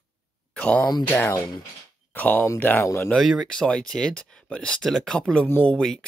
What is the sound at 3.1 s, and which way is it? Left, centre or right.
Speech, centre.